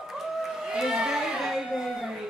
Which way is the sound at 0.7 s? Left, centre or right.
Right.